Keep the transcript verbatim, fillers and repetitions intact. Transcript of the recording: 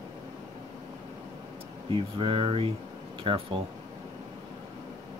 Be very careful.